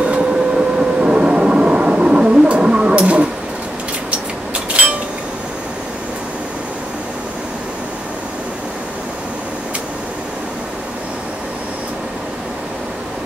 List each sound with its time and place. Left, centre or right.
0.0 s vehicle: right